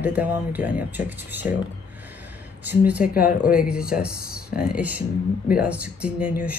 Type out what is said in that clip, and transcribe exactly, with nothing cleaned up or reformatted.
Devam ediyor. Yani yapacak hiçbir şey yok. Şimdi tekrar oraya gideceğiz. Yani eşim birazcık dinleniyor.